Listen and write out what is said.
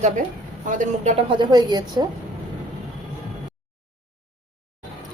যাবে। আমাদের মুগ ডালটা ভাজা হয়ে গিয়েছে।